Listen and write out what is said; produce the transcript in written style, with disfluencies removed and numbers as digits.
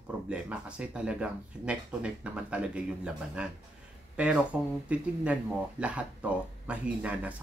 Problema kasi talagang neck to neck naman talaga yung labanan. Pero kung titignan mo, lahat to mahina na sa